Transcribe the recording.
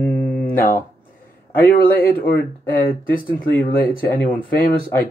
No. Are you related or distantly related to anyone famous? I